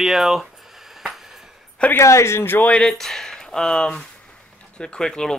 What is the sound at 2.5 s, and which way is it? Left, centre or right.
Speech, left.